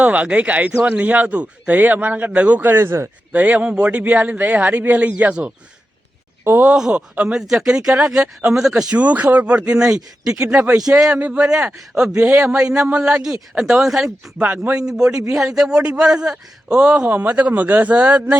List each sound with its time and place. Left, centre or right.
0.0 s speech: centre; by 3.1 s right
3.3 s speech: right
6.7 s a man's voice: centre
14.3 s a man's voice: right